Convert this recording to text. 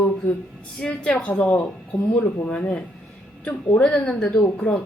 그 실제로 가서 건물을 보면은 좀 오래됐는데도 그런.